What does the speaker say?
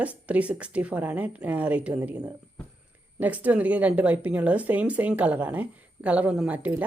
364 ആണ് റേറ്റ് വന്നിരിക്കുന്നത്. നെക്സ്റ്റ് വന്നിരിക്കുന്നത് രണ്ട് പൈപ്പിംഗ് ഉള്ളത്, സെയിം സെയിം കളറാണ്, കളറൊന്നും മാറ്റമില്ല.